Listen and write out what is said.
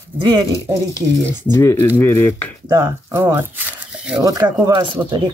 Две реки есть. Две реки. Да, вот. Вот как у вас вот река.